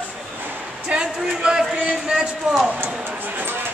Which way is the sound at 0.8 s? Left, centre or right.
Centre.